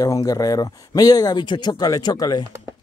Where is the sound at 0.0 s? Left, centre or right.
Centre.